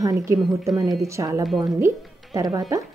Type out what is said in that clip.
వివాహానికి ముహూర్తం అనేది చాలా బాగుంది. తర్వాత